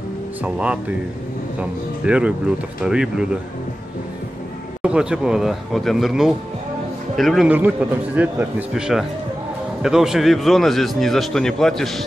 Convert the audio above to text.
Салаты, там первые блюда, вторые блюда. Теплая, теплая вода. Вот я нырнул. Я люблю нырнуть, потом сидеть так не спеша. Это, в общем, вип-зона, здесь ни за что не платишь.